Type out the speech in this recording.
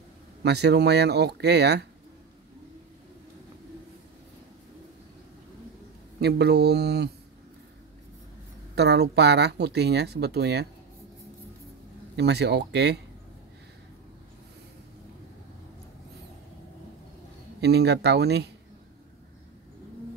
Masih lumayan oke ya. Ini belum terlalu parah putihnya sebetulnya. Ini masih oke. Ini nggak tahu nih.